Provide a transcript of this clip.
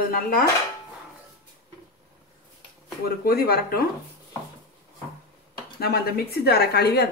நல்லா ஒரு கொதி வரட்டும். நம்ம அந்த மிக்சி ஜாரை கழுவி.